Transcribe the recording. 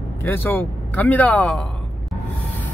계속 갑니다.